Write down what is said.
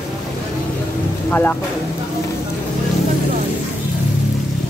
Kala ko.